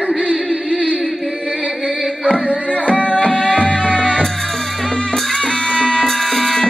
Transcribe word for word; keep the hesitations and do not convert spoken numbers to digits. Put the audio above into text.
बितेको।